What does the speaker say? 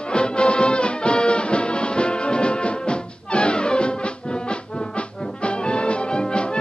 (no speech)